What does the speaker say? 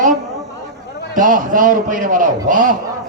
10,000 रुपये मला. वा.